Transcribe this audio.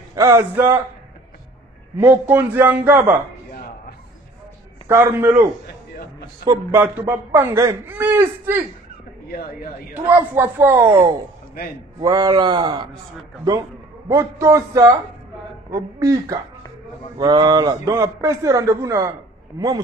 Aza mokonzi ya Ngaba Carmelo, po bato babanga ye mystique, trois fois fort. Voilà, donc botosa obika. Voilà, donc apesi rendez-vous na mwa.